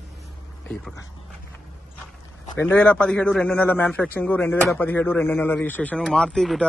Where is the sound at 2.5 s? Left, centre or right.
Centre.